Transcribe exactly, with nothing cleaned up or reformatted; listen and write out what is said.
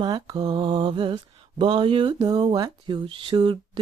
My covers, boy, you know what you should do.